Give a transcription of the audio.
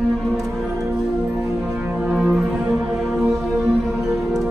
(no speech)